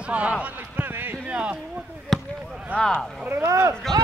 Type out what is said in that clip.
Bravo.